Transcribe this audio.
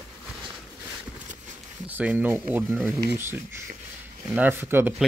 This ain't no ordinary usage. In Africa, the